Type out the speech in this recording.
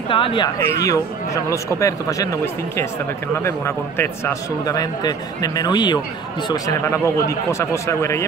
Italia, e io, diciamo, l'ho scoperto facendo questa inchiesta perché non avevo una contezza assolutamente, nemmeno io, visto che se ne parla poco, di cosa fosse la guerra degli